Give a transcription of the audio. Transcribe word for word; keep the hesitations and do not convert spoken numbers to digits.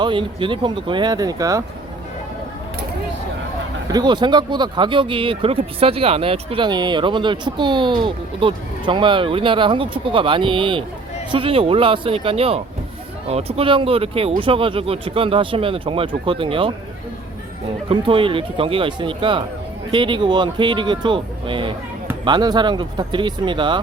유니- 유니폼도 구매해야 되니까. 그리고 생각보다 가격이 그렇게 비싸지가 않아요, 축구장이. 여러분들 축구도 정말 우리나라 한국 축구가 많이 수준이 올라왔으니까요. 어, 축구장도 이렇게 오셔가지고 직관도 하시면 정말 좋거든요. 어, 금토일 이렇게 경기가 있으니까 K리그 원, K리그 투 예, 많은 사랑 좀 부탁드리겠습니다.